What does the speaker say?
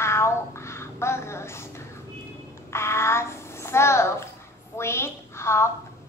Our burgers are served with hot.